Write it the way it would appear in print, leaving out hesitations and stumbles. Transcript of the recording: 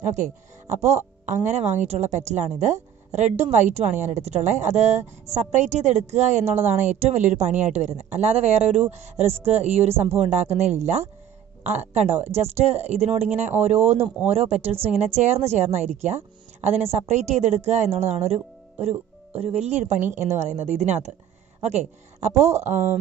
Okay, അപ്പോൾ അങ്ങനെ വാങ്ങിയിട്ടുള്ള പെറ്റലാണിത്. റെഡും വൈറ്റുമാണ് ഞാൻ എടുത്തിട്ടുള്ളത്. അത് സെപ്പറേറ്റ് ചെയ്തെടുക്കുക എന്നുള്ളതാണ് ഏറ്റവും വലിയൊരു പണിയായിട്ട് വരുന്നത്. അല്ലാതെ വേറെ ഒരു റിസ്ക് ഈ ഒരു സംഭവം ഉണ്ടാക്കുന്നതിലില്ല. കണ്ടോ, ജസ്റ്റ് ഇതിനോടിങ്ങനെ ഓരോന്നും ഓരോ പെറ്റൽസും ഇങ്ങനെ ചേർന്ന് ചേർന്നായിരിക്കുക. അതിനെ സെപ്പറേറ്റ് ചെയ്തെടുക്കുക എന്നുള്ളതാണ് ഒരു ഒരു ഒരു വലിയൊരു പണി എന്ന് പറയുന്നത് ഇതിനകത്ത്. ഓക്കെ, അപ്പോൾ.